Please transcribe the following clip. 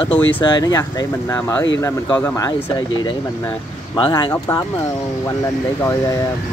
Tua IC nữa nha, để mình mở yên lên mình coi cái mã IC gì để mình mở hai ốc 8 quanh lên để coi.